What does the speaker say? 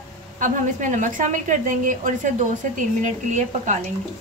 अब हम इसमें नमक शामिल कर देंगे और इसे 2 से 3 मिनट के लिए पका लेंगे।